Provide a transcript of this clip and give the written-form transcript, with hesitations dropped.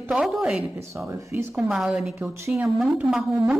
Todo ele, pessoal. Eu fiz com uma Anne que eu tinha muito marrom, muito.